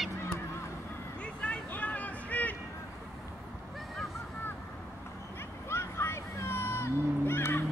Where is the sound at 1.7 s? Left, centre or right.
Left.